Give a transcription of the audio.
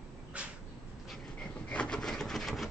(no speech)